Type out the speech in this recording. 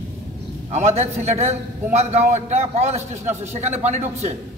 আমাদের সিলেটের কুমারগাঁও একটা পাওয়ার স্টেশন আছে, সেখানে পানি ঢুকছে।